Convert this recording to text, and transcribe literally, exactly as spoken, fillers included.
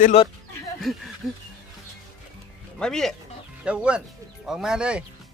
ติดรถ มาพี่เจ้าอ้วนออกมาเลย